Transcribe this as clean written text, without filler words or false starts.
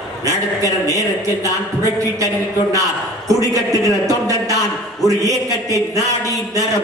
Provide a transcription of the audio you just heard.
நடக்கிற நேரத்தில் தான் புரட்சி தலைவி சொன்னார், கொடி கட்டுகிற தொண்டன் தான் ஒரு இயக்கத்தை நாடி நர.